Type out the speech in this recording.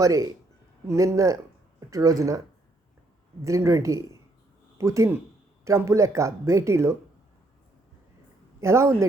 మరి నిన్న రోజున జరిగినటువంటి పుతిన్ ట్రంప్ లెక్క భేటీలో ఎలా ఉందండి?